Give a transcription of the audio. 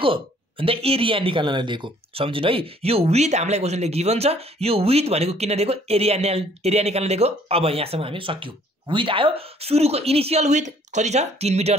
भन्दा एरिया निकाल्नलाई दिएको, सम्झिनु है। यो विथ हामीलाई क्वेसनले गिभन छ। यो विथ भनेको किन दिएको? एरिया निकाल्न दिएको। अब यहाँसम्म हामी सक्यौँ। विथ आयो, सुरुको इनिसियल विथ कति छ? 3 मिटर।